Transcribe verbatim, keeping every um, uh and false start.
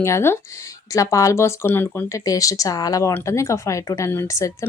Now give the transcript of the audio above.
కాదు, ఇట్లా పాలు పోసుకొని వండుకుంటే టేస్ట్ చాలా బాగుంటుంది. ఇంకా five to ten minutes అయితే.